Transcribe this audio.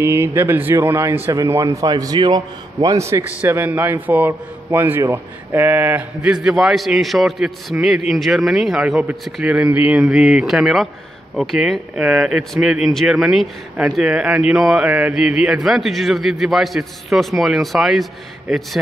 0097150 1679410. This device, in short, it's made in Germany. I hope it's clear in the camera. Okay, it's made in Germany, and you know the advantages of the device, it's so small in size. It